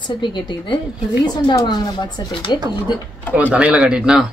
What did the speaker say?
Certificate இது. இப்போ ரீசெண்டாக வாங்கின பர்த் சர்டிஃபிகேட் இது. ஓ, தலையில கட்டிட்டுனா?